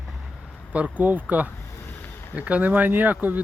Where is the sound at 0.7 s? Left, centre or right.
Centre.